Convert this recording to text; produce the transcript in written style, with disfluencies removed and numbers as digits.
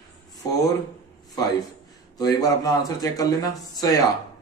4 5। तो एक बार अपना आंसर चेक कर लेना। सया।